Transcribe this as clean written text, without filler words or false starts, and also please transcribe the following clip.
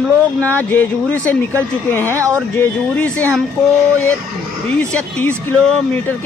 हम लोग ना जेजूरी से निकल चुके हैं और जेजूरी से हमको ये 20 या 30 किलोमीटर के